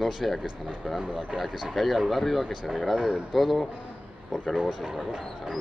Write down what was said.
No sé a qué están esperando, a que se caiga el barrio, a que se degrade del todo, porque luego eso es otra cosa. O sea,